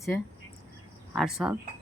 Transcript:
আর সব।